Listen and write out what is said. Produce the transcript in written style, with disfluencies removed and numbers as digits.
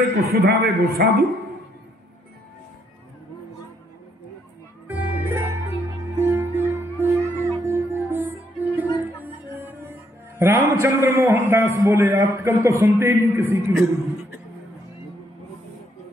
को सुधारे वो साधु। रामचंद्र मोहन दास बोले, आजकल तो सुनते ही नहीं किसी की गुरु जी।